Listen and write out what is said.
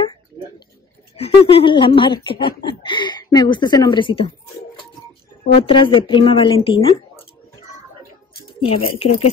La marca. Me gusta ese nombrecito. Otras de Prima Valentina. Y a ver, creo que